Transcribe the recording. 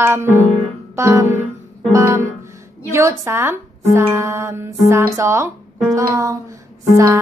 ม ปั๊ม ปั๊มหยุด3 3 3 2 2 3.